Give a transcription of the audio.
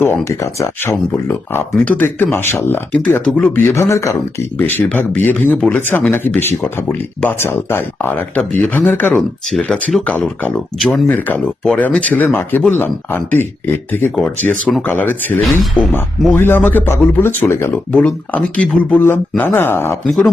তো অঙ্কে কাঁচা। শাওন বলল, আপনি তো দেখতে মাশাল্লাহ, কিন্তু এতগুলো বিয়ে ভাঙার কারণ কি? বেশিরভাগ বিয়ে ভেঙে বলেছে আমি নাকি বেশি কথা বলি, বাচাল তাই। আর একটা বিয়ে ভাঙার কারণ, ছেলেটা ছিল কালোর কালো, জন্মের কালো। পরে আমি ছেলের মাকে বললাম, আন্টি এর থেকে গর্জিয়াস কোনো কালারের ছেলে নেই? ও মা, মহিলা আমাকে পাগল বলে চলে গেল। বলুন আমি কি ভুল বললাম? না না, আপনি কোনো